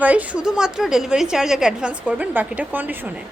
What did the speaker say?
শুধুমাত্র delivery charge আগে advance করবেন, বাকিটা কন্ডিশনে।